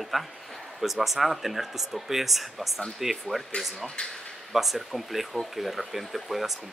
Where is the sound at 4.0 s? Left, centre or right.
Left.